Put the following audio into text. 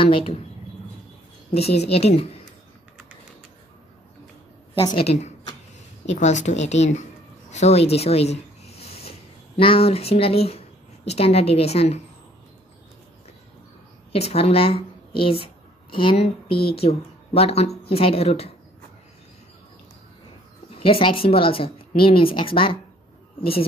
1 by 2. This is 18 plus 18 equals to 18. So easy, so easy. Now similarly, standard deviation. Its formula is NPQ, but on inside a root. Let's write symbol also. Mean means x bar. This is